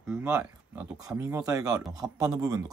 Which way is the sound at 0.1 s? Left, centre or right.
Centre.